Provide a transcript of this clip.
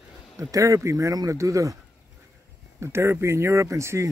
The therapy, man. I'm gonna do the therapy in Europe and see.